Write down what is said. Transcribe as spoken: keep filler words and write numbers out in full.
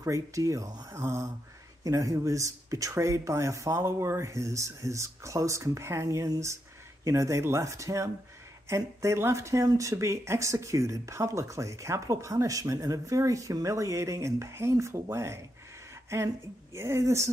Great deal. Uh, you know, he was betrayed by a follower, his, his close companions, you know, they left him, and they left him to be executed publicly, capital punishment, in a very humiliating and painful way. And yeah, this